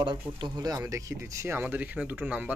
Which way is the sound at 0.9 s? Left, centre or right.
Right.